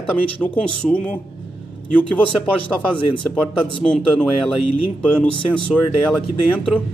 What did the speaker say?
Diretamente no consumo. E o que você pode estar fazendo? Você pode estar desmontando ela e limpando o sensor dela aqui dentro.